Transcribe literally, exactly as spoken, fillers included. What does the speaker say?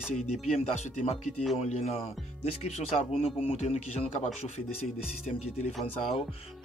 Seri de pye, m ta swete m ap kite yon lyen nan deskripsyon sa pou nou, pou montre nou ki jan nou kapab chofe de seri de sistèm pye telefòn sa yo.